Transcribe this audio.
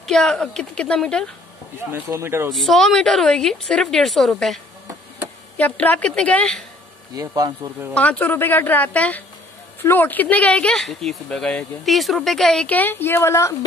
क्या कितना मीटर? इसमें 100 मीटर होगी। 100 मीटर होएगी, सिर्फ 150 रुपये। ये आप ट्रैप कितने का है? ये 500 रुपये का। 500 रुपये का ट्रैप है। फ्लोट कितने का एक है? ये 30 रुपये का एक है। 30 रुपये का एक है। ये वाला।